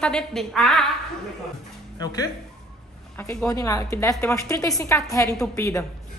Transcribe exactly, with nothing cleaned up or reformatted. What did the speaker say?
Tá dentro dele. Ah! É o quê? Aquele gordinho lá, que deve ter umas trinta e cinco artérias entupidas.